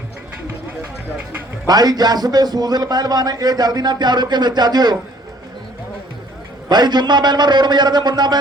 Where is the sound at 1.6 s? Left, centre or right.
Right.